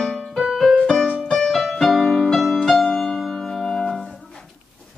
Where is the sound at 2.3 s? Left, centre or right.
Centre.